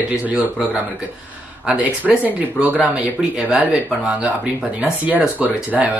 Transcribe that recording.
Entry சொல்லி ஒரு program இருக்கு. அந்த எக்ஸ்பிரஸ் என்ட்ரி ப்ரோக்ராமை எப்படி எவாலுவேட் பண்ணுவாங்க அப்படின்னு பார்த்தீங்கன்னா சிஆர்எஸ் ஸ்கோர் வச்சு தான்.